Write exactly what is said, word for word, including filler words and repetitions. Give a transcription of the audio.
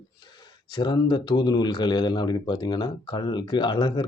சிறந்த தூது நூல்கள் எதெல்லாம் அப்படின்னு பார்த்தீங்கன்னா கல் அழகர்.